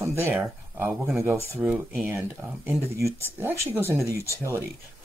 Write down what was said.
From there, we're going to go through and into the, it actually goes into the utility.